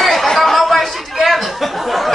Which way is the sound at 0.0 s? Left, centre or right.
Centre.